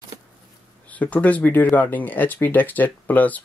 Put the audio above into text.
So today's video regarding HP DeskJet Plus